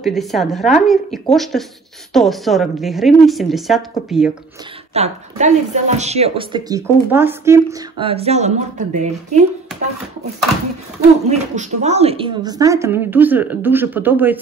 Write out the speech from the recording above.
50 грамів і коштує 142 гривні 70 копійок. Так, далі взяла ще ось такі ковбаски, взяла мортадельки. Так, ось такі. Ну, ми їх куштували, і ви знаєте, мені дуже, дуже подобається.